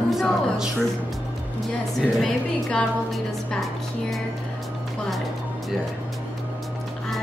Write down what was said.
Who knows? Triple. Yes, maybe God will lead us back here, but Yeah.